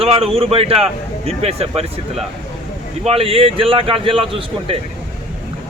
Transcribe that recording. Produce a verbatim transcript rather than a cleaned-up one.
బెజవాడ ఊరు బయట దింపేసే పరిస్థితుల. ఇవాళ ఏ జిల్లా కాల జిల్లా చూసుకుంటే.